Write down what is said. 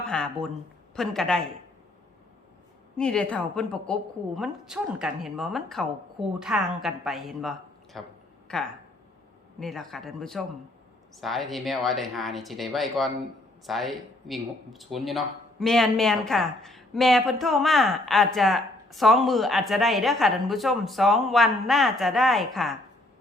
5บน เพิ่นก็ได้ นี่เด้เฒ่าเพิ่นประกบคู่มันชนกันเห็นบ่มันเข้าคู่ทางกันไปเห็นบ่ ครับ ค่ะ นี่ล่ะค่ะท่านผู้ชม สายที่แม่อ้อยได้หานี่สิได้ไว้ก่อนสายวิ่งศูนย์อยู่เนาะ แมนแมนค่ะ แม่เพิ่นโทรมาอาจจะ2 มืออาจจะได้เด้อค่ะท่านผู้ชม2 วันน่าจะได้ค่ะ